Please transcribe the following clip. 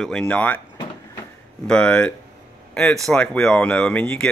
Not. But it's like we all know. I mean, you get